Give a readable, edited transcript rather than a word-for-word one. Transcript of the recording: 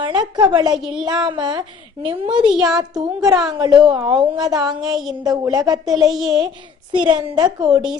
மனக்கவலை இல்லாம நிம்மதியா தூங்குறாங்களோ அவங்க தாங்க இந்த உலகத்திலேயே சிறந்த கோடி.